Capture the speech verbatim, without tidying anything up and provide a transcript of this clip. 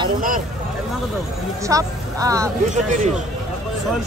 সব। দুশো তিরিশ।